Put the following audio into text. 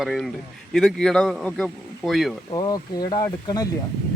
പറയുന്നുണ്ട്. ഇത് കീട ഒക്കെ പോയോ? ഓ, കീട അടുക്കണില്ല.